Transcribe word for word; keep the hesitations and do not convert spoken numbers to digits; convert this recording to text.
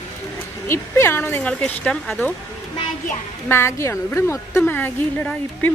ഇപ്പിയാണോ നിങ്ങൾക്ക് ഇഷ്ടം അതോ മാഗിയാണോ? ഇവിടെ മൊത്തം മാഗി ഇല്ലടാ. ഇപ്പി.